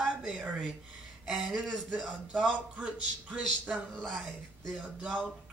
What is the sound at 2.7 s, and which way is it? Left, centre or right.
Speech, right.